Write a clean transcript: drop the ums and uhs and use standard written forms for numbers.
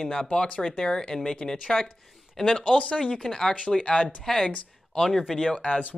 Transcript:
That box right there and making it checked. And then also you can actually add tags on your video as